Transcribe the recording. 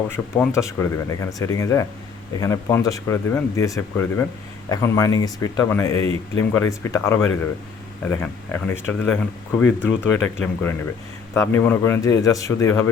অবশ্যই 50 করে দেবেন। এখানে সেটিংয়ে যায় এখানে 50 করে দেবেন, দিয়ে সেভ করে দেবেন। এখন মাইনিং স্পিডটা মানে এই ক্লেম করার স্পিডটা আরও বেড়ে যাবে। দেখেন এখন স্টার্ট দিলে এখন খুবই দ্রুত এটা ক্লেম করে নেবে। তা আপনি মনে করেন যে জাস্ট শুধু এভাবে।